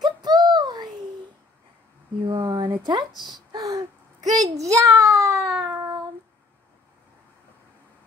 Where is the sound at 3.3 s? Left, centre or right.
Right.